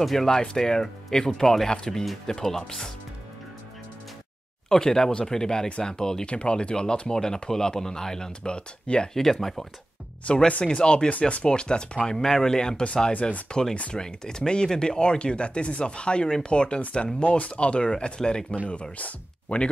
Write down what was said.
Of your life there, it would probably have to be the pull-ups. Okay, that was a pretty bad example. You can probably do a lot more than a pull-up on an island, but yeah, you get my point. So wrestling is obviously a sport that primarily emphasizes pulling strength. It may even be argued that this is of higher importance than most other athletic maneuvers. When you